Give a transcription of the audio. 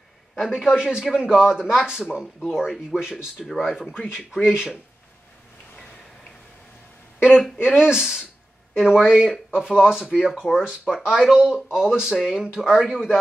and because she has given God the maximum glory he wishes to derive from creation. It is, in a way, a philosophy, of course, but idle all the same to argue